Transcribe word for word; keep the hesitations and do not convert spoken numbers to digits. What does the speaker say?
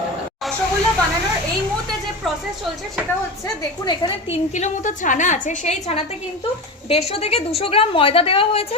রসগোল্লা বানানোর এই মুহূর্তে যে প্রসেস চলছে সেটা হচ্ছে, দেখুন এখানে তিন কিলো মতো ছানা আছে, সেই ছানাতে কিন্তু দেড়শো থেকে দুশো গ্রাম ময়দা দেওয়া হয়েছে।